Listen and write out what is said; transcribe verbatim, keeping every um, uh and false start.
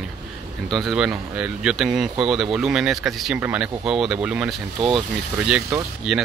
Entonces, bueno, el, yo tengo un juego de volúmenes, casi siempre manejo juego de volúmenes en todos mis proyectos y en